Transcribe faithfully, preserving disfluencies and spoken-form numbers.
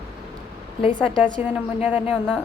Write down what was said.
Lace attach ചെയ്യുന്നതിന് മുന്നേ തന്നെ ഒന്ന്.